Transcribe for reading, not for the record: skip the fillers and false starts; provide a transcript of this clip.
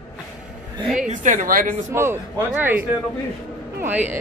Hey, you standing right in the smoke. Why don't you go stand over here? I'm like,